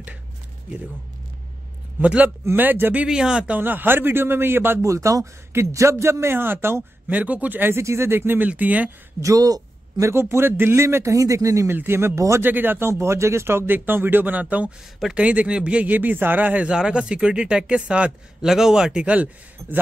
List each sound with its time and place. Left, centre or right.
2.0 s speech: right
3.1 s a man's voice: centre
3.4 s speech: right
4.8 s a man's voice: right
7.1 s speech: right
7.7 s speech: right
8.5 s speech: right
9.2 s a man's voice: right
11.7 s speech: right
12.9 s speech: right
16.7 s a man's voice: centre
19.6 s a man's voice: right